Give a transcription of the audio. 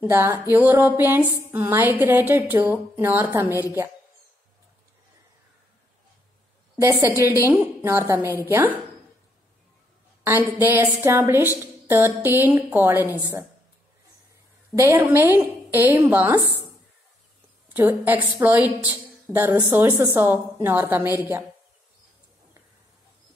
The Europeans migrated to North America. They settled in North America and they established 13 colonies. Their main aim was to exploit the resources of North America.